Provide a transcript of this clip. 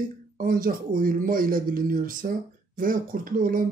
ancak oyulma ile biliniyorsa veya kurtlu olan.